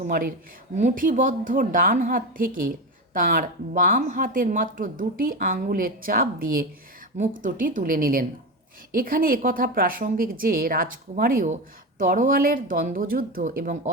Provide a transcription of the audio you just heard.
রাজকুমারীর মুঠিবদ্ধ ডান হাত থেকে তাঁর বাম হাতের মাত্র দুটি আঙুলের চাপ দিয়ে মুক্তোটি তুলে নিলেন। এখানে একথা প্রাসঙ্গিক যে রাজকুমারীও তরোয়ালের দ্বন্দ্বযুদ্ধ এবং